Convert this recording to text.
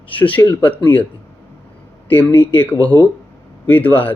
સુશીલ પત્ની હતી. તેમની એક વહુ વિધવા હતી.